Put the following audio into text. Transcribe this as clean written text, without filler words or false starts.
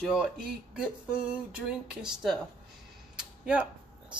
Y'all eat good food, drink and stuff. Yep.